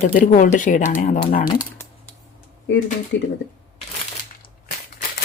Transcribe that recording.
ഇതൊരു ഗോൾഡ് ഷെയ്ഡാണ്, അതുകൊണ്ടാണ്. 220.